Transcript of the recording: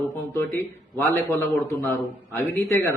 రూపంతో వాళ్ళే కొల్లగొడుతున్నారు. అవినీతే కదా.